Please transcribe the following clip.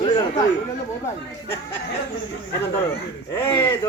এই।